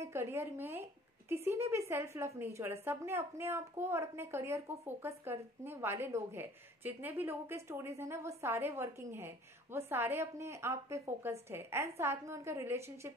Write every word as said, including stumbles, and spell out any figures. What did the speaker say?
Career में किसी ने भी सेल्फ लव नहीं छोड़ा, सबने अपने आप को और अपने करियर को फोकस करने वाले लोग हैं। जितने भी लोगों के स्टोरीज है ना, वो सारे वर्किंग है, वो सारे अपने आप पे फोकस्ड है एंड साथ में उनका रिलेशनशिप।